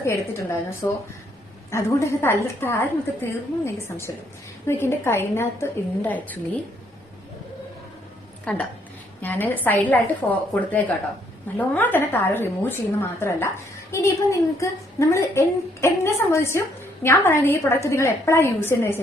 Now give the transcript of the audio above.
എടുത്തിട്ടുണ്ടായിരുന്നു. സോ അതുകൊണ്ട് തന്നെ തല താരനൊക്കെ തീർന്നു എന്ന് എനിക്ക് സംശയമുണ്ട്. നോക്കി, എന്റെ കൈനകത്ത് ഉണ്ട് ആക്ച്വലി. കണ്ടോ, ഞാൻ സൈഡിലായിട്ട് കൊടുത്തേക്കാട്ടോ. നല്ലോണം തന്നെ താരൻ റിമൂവ് ചെയ്യുന്ന മാത്രമല്ല, ഇനിയിപ്പം നിങ്ങൾക്ക് നമ്മൾ എന്നെ സംബന്ധിച്ച് ഞാൻ പറയുന്നത് ഈ പ്രൊഡക്റ്റ് നിങ്ങൾ എപ്പോഴാണ് യൂസ് ചെയ്യുന്നത് വെച്ച്.